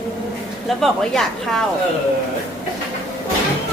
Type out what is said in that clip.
แล้วบอกว่าอยากเข้า เออ